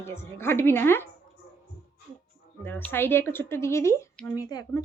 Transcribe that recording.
ঠিক আছে, ঘাটবি না। হ্যাঁ, দাঁড়া, সাইডে একটা ছোট্ট দিয়ে দিই। আমার মেয়ে তো এখনো।